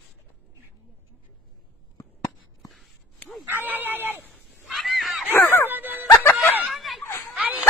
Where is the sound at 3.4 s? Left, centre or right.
Right.